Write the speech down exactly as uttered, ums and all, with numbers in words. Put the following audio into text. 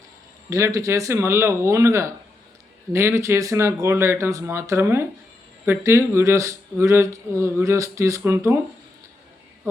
Delete చేసి మళ్ళీ ఓన్గా నేను చేసిన గోల్డ్ ఐటమ్స్ మాత్రమే పెట్టి videos video videos తీసుకుంటూ.